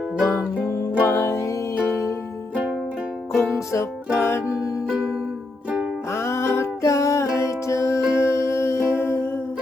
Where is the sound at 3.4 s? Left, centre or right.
Left.